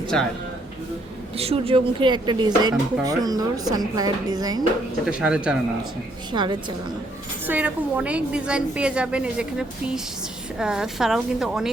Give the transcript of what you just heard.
4। সূর্যমুখীর একটা ডিজাইন, খুব সুন্দর সানফ্লাওয়ার ডিজাইন। এটা 4.5 আনা আছে। 4.5 আনা। সো এরকম অনেক ডিজাইন পেয়ে যাবেন। এই যেখানে ফিশ ছাড়াও কিন্তু অনেক।